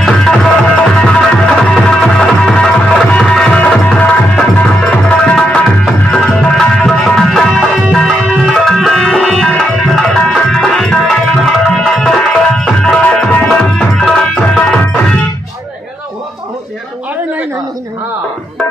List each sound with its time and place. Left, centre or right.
0.0 s music: centre
8.5 s tabla: centre
13.0 s music: centre